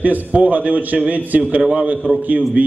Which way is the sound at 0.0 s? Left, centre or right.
Right.